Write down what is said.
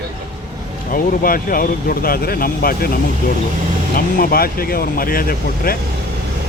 ಅವ್ರ ಭಾಷೆ ಅವ್ರಿಗೆ ದೊಡ್ಡದಾದರೆ ನಮ್ಮ ಭಾಷೆ ನಮಗೆ ದೊಡ್ಡದು. ನಮ್ಮ ಭಾಷೆಗೆ ಅವ್ರು ಮರ್ಯಾದೆ ಕೊಟ್ಟರೆ.